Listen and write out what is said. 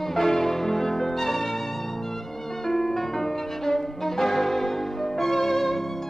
(no speech)